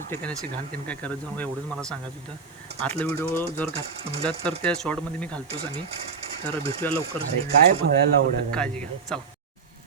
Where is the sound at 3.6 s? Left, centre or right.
Right.